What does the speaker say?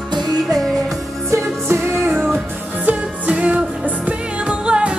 Baby, to do, to do, spin the world.